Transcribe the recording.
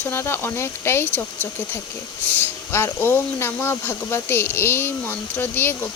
সোনাটা অনেকটাই চকচকে থাকে। আর ওং নমঃ ভগবতে এই মন্ত্র দিয়ে।